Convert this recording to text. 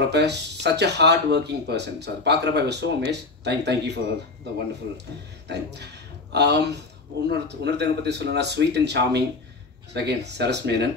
Such a hard working person. So அது பார்க்குறப்ப I was so amazed. Thank you for the wonderful time. இன்னொருத்தவங்க பற்றி சொல்லணும்னா, sweet and charming, again Saras Menon.